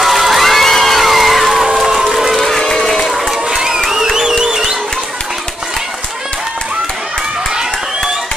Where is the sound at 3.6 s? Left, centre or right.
Centre.